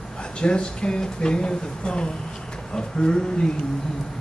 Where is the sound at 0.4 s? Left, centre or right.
Left.